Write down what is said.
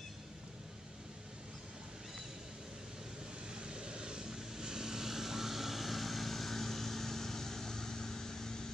(no speech)